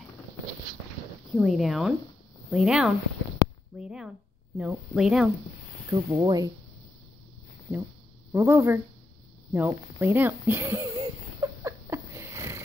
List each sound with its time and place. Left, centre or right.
1.3 s speech: centre
5.9 s speech: centre
8.3 s speech: centre
9.5 s a sound: centre